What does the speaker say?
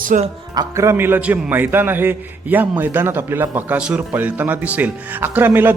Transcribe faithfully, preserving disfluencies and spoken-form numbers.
अकरा मेला जे मैदान आहे, या मैदानात आपल्याला बकासूर पळताना दिसेल. अकरा मेला.